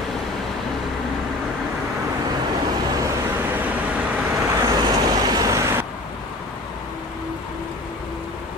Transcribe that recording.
(no speech)